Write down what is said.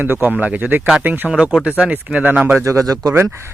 কিন্তু কম লাগে। যদি কাটিং সংগ্রহ করতে চান স্ক্রিনে দেওয়া নাম্বারে যোগাযোগ করবেন।